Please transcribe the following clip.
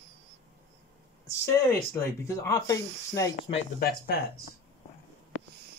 Seriously, because I think snakes make the best pets.